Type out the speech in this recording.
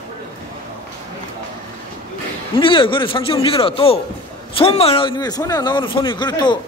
움직여. 그래, 상체 움직여라. 또 손만 하고 손이 안 나가는 손이 그래 또.